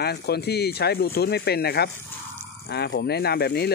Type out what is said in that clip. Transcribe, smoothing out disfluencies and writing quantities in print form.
คนที่ใช้บลูทูธไม่เป็นนะครับ ผมแนะนำแบบนี้เลย